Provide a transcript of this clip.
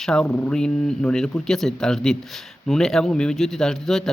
শাররিন, নুনের উপর কি আছে? তাসদিদ। নুনে এবং মিমে যদি তাসদিদ হয়।